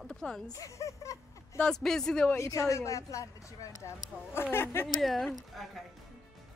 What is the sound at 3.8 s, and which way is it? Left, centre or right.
Speech, left.